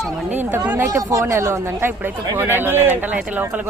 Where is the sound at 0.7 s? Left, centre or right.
Right.